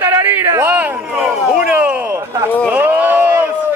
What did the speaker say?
One, uno, dos.